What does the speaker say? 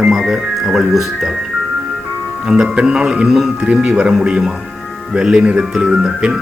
அவள் யோசித்தாள். அந்த பெண்ணால் இன்னும் திரும்பி வர முடியுமா? வெள்ளை நிறத்தில் இருந்த பெண்.